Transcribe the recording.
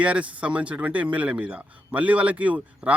TRS సంబంధించినటువంటి ఎమ్మెల్యేల మీద. మళ్ళీ వాళ్ళకి.